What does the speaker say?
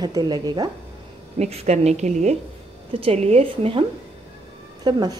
तेल लगेगा मिक्स करने के लिए। तो चलिए इसमें हम सब मसाले।